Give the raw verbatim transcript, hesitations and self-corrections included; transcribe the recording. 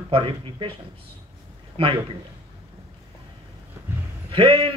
For every patient, my opinion. Friend.